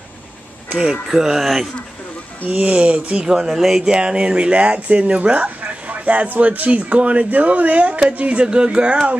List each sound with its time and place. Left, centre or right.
1.0 s speech: centre
2.4 s speech: right
3.3 s speech: centre